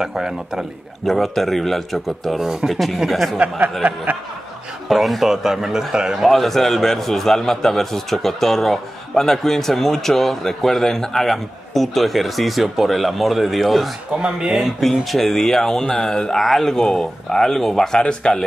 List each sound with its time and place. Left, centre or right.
0.0 s speech: centre
1.0 s a man's voice: centre
2.4 s speech: centre
2.7 s a man's voice: centre
3.8 s speech: right
4.8 s a man's voice: centre
14.1 s speech: right
14.5 s a man's voice: centre